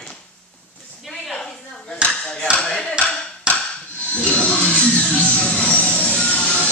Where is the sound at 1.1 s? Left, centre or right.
Centre.